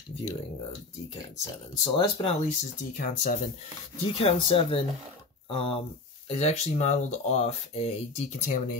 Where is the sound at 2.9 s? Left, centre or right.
Left.